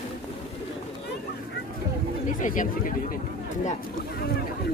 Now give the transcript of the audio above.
Bisa jam. Enggak.